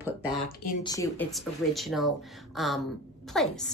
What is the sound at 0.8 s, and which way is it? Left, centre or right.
A woman's voice, centre.